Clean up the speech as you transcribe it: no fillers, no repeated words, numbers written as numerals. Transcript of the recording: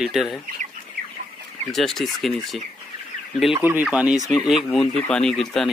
Litre है, just इसके नीचे बिल्कुल भी पानी, इसमें एक बूंद भी पानी गिरता नहीं।